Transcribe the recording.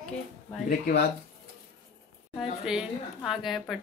Okay bye. Break के बाद। Hi friend, आ गए।